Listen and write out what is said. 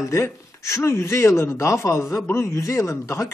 Halde şunun yüzey alanı daha fazla, bunun yüzey alanı daha